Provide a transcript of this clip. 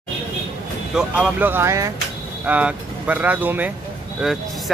तो अब हम लोग आए हैं बर्रा 2 में।